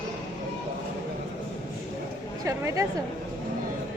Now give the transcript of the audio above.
শর্মাইতেছো?